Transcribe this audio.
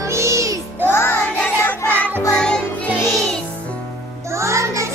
20, 2.5 25, 2.